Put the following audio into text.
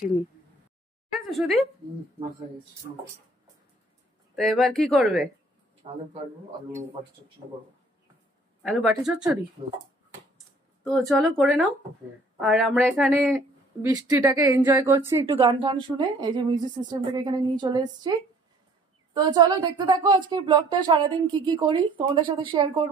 ঠিক আছে সুদীপ, তো এবার কি করবে? আলু কাটবো, আলু বাটি চচ্চড়ি করবো। আলু বাটি চচ্চড়ি, তো চলো করে নাও। আর আমরা এখানে বৃষ্টিটাকে এনজয় করছি একটু গান টান শুনে। এই যে মিউজিক সিস্টেমটাকে এখানে নিয়ে চলে এসেছি। তো চলো দেখতে থাকো আজকে ব্লগটা, সারাদিন কি কি করি তোমাদের সাথে শেয়ার করবো।